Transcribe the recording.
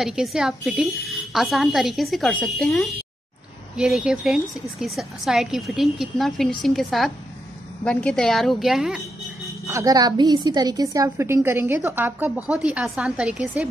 तरीके से आप फिटिंग आसान तरीके से कर सकते हैं। ये देखिए फ्रेंड्स, इसकी साइड की फिटिंग कितना फिनिशिंग के साथ बन के तैयार हो गया है। अगर आप भी इसी तरीके से आप फिटिंग करेंगे तो आपका बहुत ही आसान तरीके से।